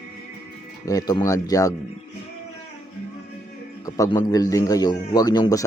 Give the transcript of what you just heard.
Ganito mga jug. Kapag mag-welding kayo, huwag niyong basa.